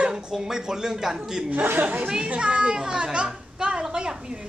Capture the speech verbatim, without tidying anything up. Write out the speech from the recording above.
ยังคงไม่พ้นเรื่องการกินนะ ไม่ใช่ค่ะก็ก็เราก็อยากไปอยู่ใน